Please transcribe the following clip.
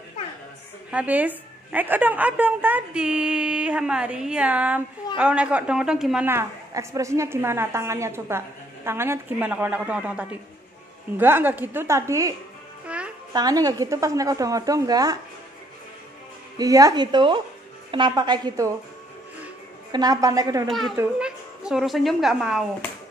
Habis naik odong-odong tadi, Mariam. Kalau naik odong-odong gimana? Ekspresinya gimana? Tangannya coba. Tangannya gimana kalau naik odong-odong tadi? Enggak gitu tadi. Tangannya enggak gitu pas naik odong-odong enggak? Iya gitu. Kenapa kayak gitu? Kenapa naik odong-odong gitu? Suruh senyum enggak mau.